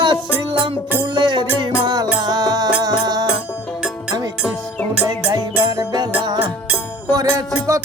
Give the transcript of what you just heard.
ছিলাম ফুলেরই মালা। আমি স্কুলে যাইবার বেলা করেছি।